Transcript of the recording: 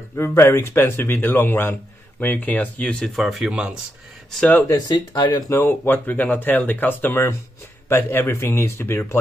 Very expensive in the long run when you can just use it for a few months. So that's it. I don't know what we're gonna tell the customer, but everything needs to be replaced.